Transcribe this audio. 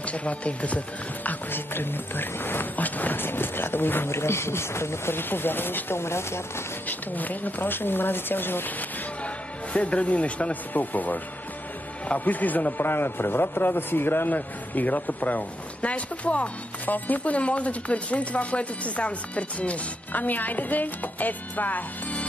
Червата и газа. Ако си тръгне първи, още тази седмица трябва да го игнорирам, за да си тръгне първи. Повярвай ми, ще умре от яд. Ще умре, направо ще ни мрази цял живот. Те дребни неща не са толкова важни. Ако искаш да направим преврат, трябва да си играем играта правилно. Знаеш какво? Никой не може да ти причини това, което ти сам си причиниш. Ами айде де. Ето това е.